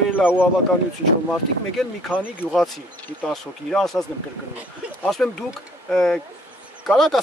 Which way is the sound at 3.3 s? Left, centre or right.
Centre.